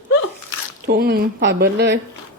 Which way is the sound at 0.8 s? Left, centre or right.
Right.